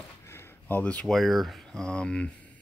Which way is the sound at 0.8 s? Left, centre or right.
Centre.